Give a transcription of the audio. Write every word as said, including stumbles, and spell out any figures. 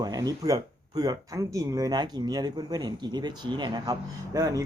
วยอันนี้เผือกเผือกทั้งกิ่งเลยนะกิ่งนี้ที่เพื่อนๆเห็นกิ่งที่เพชรชี้เนี่ยนะครับแล้วอันนี้